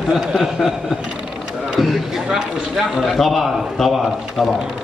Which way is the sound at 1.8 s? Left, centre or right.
Centre.